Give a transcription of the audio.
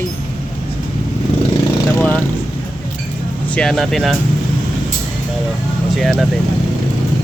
Tignan mo ah. Siya natin ah. Ano, siya natin.